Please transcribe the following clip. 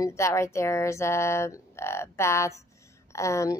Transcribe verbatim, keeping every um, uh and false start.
That right there is a, a bath. Um,